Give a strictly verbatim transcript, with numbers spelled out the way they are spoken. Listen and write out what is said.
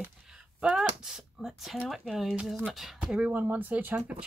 But that's how it goes, isn't it? Everyone wants their chunk of